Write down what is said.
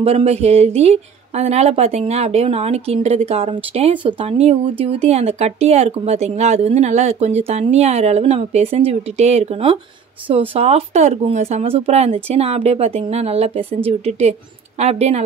ரொம்ப ரொம்ப ஹெல்தி. அதனால் பார்த்தீங்கன்னா அப்படியே நானும் கிண்டுறதுக்கு ஆரம்பிச்சிட்டேன். ஸோ தண்ணியை ஊற்றி ஊற்றி அந்த கட்டியாக இருக்கும் பார்த்தீங்களா, அது வந்து நல்லா கொஞ்சம் தண்ணியாகிற அளவு நம்ம பிசைஞ்சு விட்டுட்டே இருக்கணும். ஸோ சாஃப்டாக இருக்குங்க, செம சூப்பராக இருந்துச்சு. நான் அப்படியே பார்த்தீங்கன்னா நல்லா பிசைஞ்சு விட்டுட்டு அப்படியே நல்லா.